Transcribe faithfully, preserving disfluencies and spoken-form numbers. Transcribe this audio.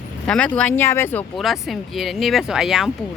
ဒါမဲ့သူကညဘက်ဆိုပိုတော့ဆင်ပြေတယ်နေ့ဘက်ဆိုအရမ်းပူ။